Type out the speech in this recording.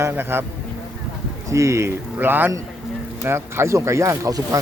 นะครับ ที่ร้าน นะขายส่งไก่ย่างเขาสวนกวาง